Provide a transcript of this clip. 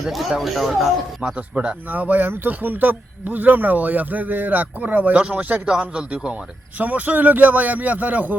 কিতা উল্টা পাল্টা মাতস বেটা। না ভাই, আমি তো কুনতা বুঝলাম না ভাই, আপনে যে রাগ কররা ভাই। তোর সমস্যা কিতা অখান জলদি কও আমারে। সমস্যা অইলো গিয়া ভাই, আমি আপনারে কই।